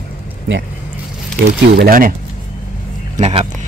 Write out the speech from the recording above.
เนี่ย เอวกิ่วไปแล้วเนี่ย นะครับ